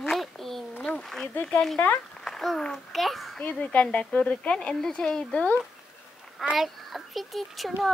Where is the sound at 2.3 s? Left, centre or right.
Centre.